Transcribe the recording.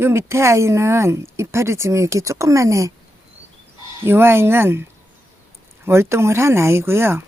요 밑에 아이는 이파리 지금 이렇게 조그만해. 요 아이는 월동을 한 아이고요.